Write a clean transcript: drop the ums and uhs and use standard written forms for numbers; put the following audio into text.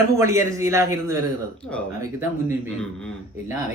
வழி அரசியலாக இருந்து வருகிறது. அவைக்கு தான் முன்னுரிமை. எல்லாம்.